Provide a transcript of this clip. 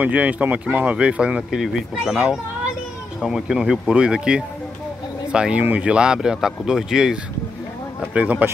Bom dia, estamos aqui mais uma vez fazendo aquele vídeo pro canal. Estamos aqui no Rio Purus aqui. Saímos de Lábrea, tá com 2 dias. A previsão para